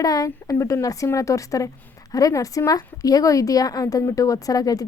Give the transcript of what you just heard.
ಅಂದ್ಬಿಟ್ಟು ನರಸಿಂಹನ ತೋರಿಸ್ತಾರೆ. ಅರೆ ನರಸಿಂಹ, ಹೇಗೋ ಇದೆಯಾ ಅಂತಂದ್ಬಿಟ್ಟು ವತ್ಸಲ ಕೇಳ್ತಿದ್ದಾರೆ.